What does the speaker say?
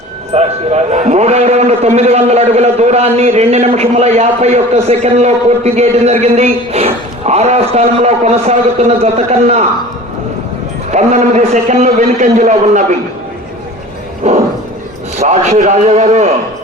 మూడవ రౌండ్ 900 అడుగుల దూరాన్ని 2 నిమిషముల 51 సెకండ్లో పూర్తి చేయడం జరిగింది. ఆరో స్థానంలో కొనసాగుతున్న జత కన్నా 19 సెకండ్లు వెనుకంజలో ఉన్నవి. సాక్షి రాజా గారు.